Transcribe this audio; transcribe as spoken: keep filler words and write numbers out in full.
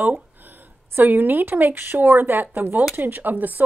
So you need to make sure that the voltage of the